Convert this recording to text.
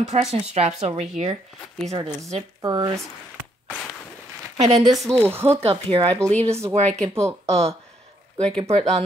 Compression straps over here. These are the zippers. And then this little hook up here, I believe this is where I can put